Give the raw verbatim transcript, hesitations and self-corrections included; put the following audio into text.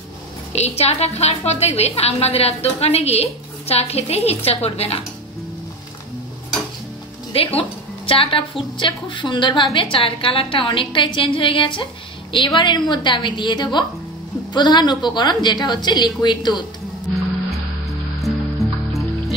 এই চাটা খাওয়ার পর দেখবেন আপনাদের আর দোকানে গিয়ে চা খেতেই ইচ্ছা করবে না। দেখুন চাটা ফুটছে খুব সুন্দরভাবে, চায়ের কালারটা অনেকটাই চেঞ্জ হয়ে গেছে। এবার এর মধ্যে আমি দিয়ে দেব প্রধান উপকরণ, যেটা হচ্ছে লিকুইড দুধ।